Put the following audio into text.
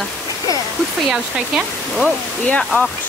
Goed voor jou, schatje. Oh, ja, ach.